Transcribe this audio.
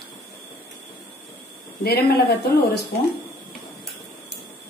வெறுமிளகாத்தூள் 1 spoon.